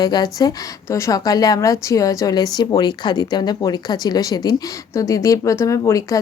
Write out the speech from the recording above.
গেছে। তো সকালে আমরা চলে এসেছি পরীক্ষা দিতে, আমাদের পরীক্ষা ছিল সেদিন। তো দিদির প্রথমে পরীক্ষা।